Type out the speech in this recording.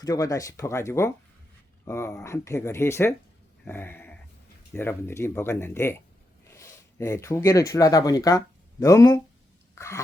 부족하다 싶어 가지고 한 팩을 해서 여러분들이 먹었는데, 두 개를 줄라다 보니까 너무